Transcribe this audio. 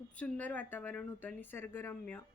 खूप सुंदर वातावरण होतं, निसर्गरम्य.